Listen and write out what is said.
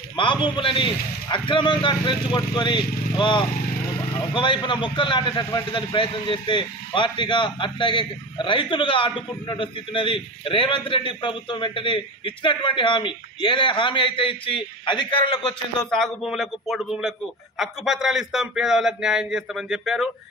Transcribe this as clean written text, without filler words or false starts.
మా భూములని అక్రమంగా ట్రెంచ్ కొట్టుకొని ఒకవైపున మొక్కలు నాటేటటువంటి దాన్ని ప్రయత్నం చేస్తే పార్టీగా అట్లాగే రైతులుగా అడ్డుకుంటున్నటువంటి స్థితి ఉన్నది. రేవంత్ రెడ్డి ప్రభుత్వం వెంటనే ఇచ్చినటువంటి హామీ, ఏదే హామీ అయితే ఇచ్చి అధికారంలోకి వచ్చిందో సాగు భూములకు, పోడు భూములకు హక్కు పత్రాలు ఇస్తాం, పేదవాళ్ళకు న్యాయం చేస్తామని చెప్పారు.